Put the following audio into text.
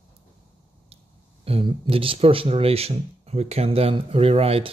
The dispersion relation we can then rewrite